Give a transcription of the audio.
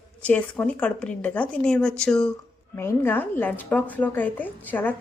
చేసుకొని కడుపు నిండుగా తినేయవచ్చు. మెయిన్గా లంచ్ బాక్స్లోకి అయితే చాలా.